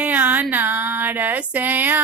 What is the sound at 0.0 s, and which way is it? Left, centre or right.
Female singing, right.